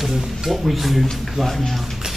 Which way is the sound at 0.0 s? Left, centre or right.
Centre.